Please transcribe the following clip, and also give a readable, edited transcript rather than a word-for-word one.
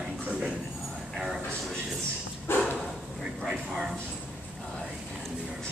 Including Arup Associates, BrightFarms, and New York.